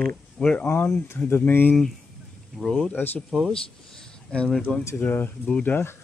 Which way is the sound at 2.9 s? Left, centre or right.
Left.